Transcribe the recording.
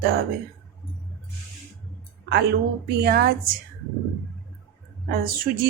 হবে। আলু, পেঁয়াজ আর সুজি।